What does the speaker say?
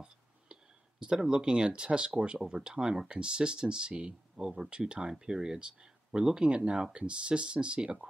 Instead of looking at test scores over time or consistency over two time periods, we're looking at now consistency across.